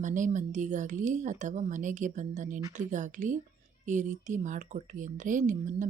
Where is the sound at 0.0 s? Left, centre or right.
Right.